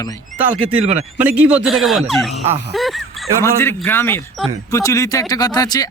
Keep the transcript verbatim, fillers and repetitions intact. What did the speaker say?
বানায়। তালকে তিল বানায়, মানে কি বলছে এটাকে বলে। আহা, এবার আমাদের গ্রামের প্রচলিত একটা কথা আছে।